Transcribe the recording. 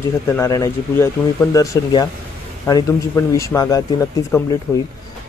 सत्यनारायणाची पूजा आहे. तुम्ही पण दर्शन घ्या आणि तुमची पण विश मागा, ती नक्कीच कंप्लीट होईल.